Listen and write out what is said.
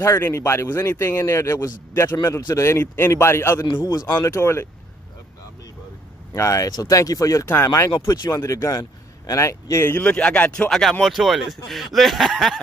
Hurt anybody? Was anything in there that was detrimental to anybody other than who was on the toilet? Not me, buddy. All right, so thank you for your time. I ain't gonna put you under the gun. And you look, I got more toilets. Look.